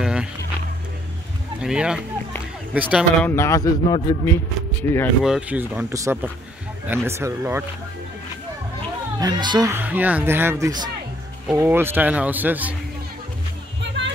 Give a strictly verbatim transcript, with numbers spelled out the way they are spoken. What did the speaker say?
Uh, and yeah, this time around Naz is not with me. She had work, she's gone to supper. I miss her a lot. And so yeah, they have these old style houses.